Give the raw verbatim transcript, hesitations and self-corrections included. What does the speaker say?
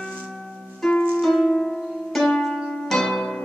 (no speech)